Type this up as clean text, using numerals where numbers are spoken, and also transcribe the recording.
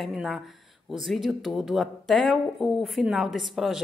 Terminar os vídeos tudo até o final desse projeto.